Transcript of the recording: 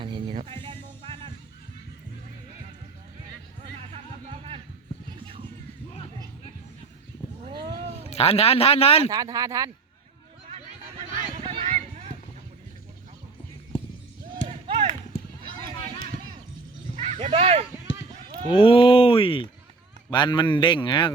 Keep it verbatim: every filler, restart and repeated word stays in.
เห็นอยู่เนาะ ทันทันทันทัน ทันทันทัน เก็บได้ โอ้ย บานมันเด้งนะ